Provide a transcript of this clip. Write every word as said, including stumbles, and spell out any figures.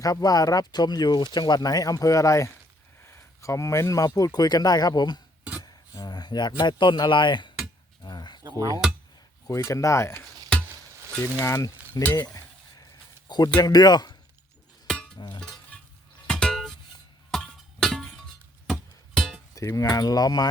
ครับว่ารับชมอยู่จังหวัดไหนอำเภออะไร คอมเมนต์มาพูดคุยกันได้ครับผม อาอยากได้ต้นอะไร อ่าคุย คุยกันได้ ทีมงานนี้ ขุดอย่างเดียว อ่า ทีมงานล้อไม้